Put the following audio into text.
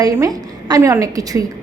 টাইমে আমি অনেক কিছুই।